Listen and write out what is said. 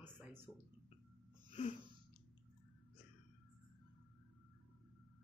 ใส่สูง